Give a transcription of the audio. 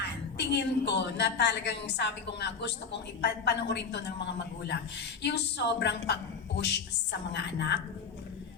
Tingin ko na talagang sabi ko nga gusto kong ipanoorin to ng mga magulang. Yung sobrang pag-push sa mga anak.